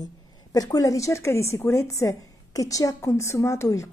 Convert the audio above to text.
Per quella ricerca di sicurezze che ci ha consumato il